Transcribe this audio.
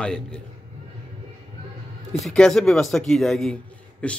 महायज्ञ। इसकी कैसे व्यवस्था की जाएगी? इस।